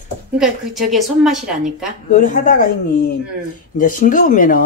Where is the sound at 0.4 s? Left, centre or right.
Centre.